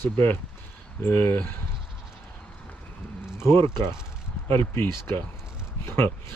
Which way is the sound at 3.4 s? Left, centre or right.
Left.